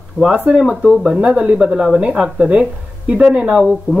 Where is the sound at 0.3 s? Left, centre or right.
Right.